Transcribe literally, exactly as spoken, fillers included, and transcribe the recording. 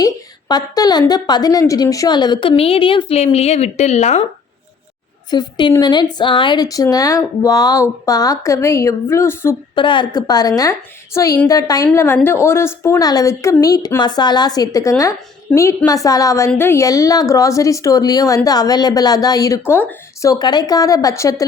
பத்துலேருந்து பதினஞ்சு நிமிஷம் அளவுக்கு மீடியம் ஃப்ளேம்லேயே விட்டுடலாம். ஃபிஃப்டீன் மினிட்ஸ் ஆயிடுச்சுங்க. வாவ், பார்க்கவே எவ்வளோ சூப்பராக இருக்குது பாருங்கள். ஸோ இந்த டைமில் வந்து ஒரு ஸ்பூன் அளவுக்கு மீட் மசாலா சேர்த்துக்குங்க. மீட் மசாலா வந்து எல்லா க்ராசரி ஸ்டோர்லேயும் வந்து அவைலபிளாக தான் இருக்கும். ஸோ கிடைக்காத பட்சத்தில்.